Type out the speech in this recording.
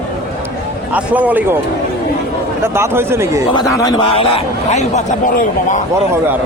আসসালামু আলাইকুম। এটা দাঁত হয়েছে নাকি? বাবা, দাঁত হয়নি বাবা, এটা বাচ্চা বড় হবে বাবা। বড় হবে আরো।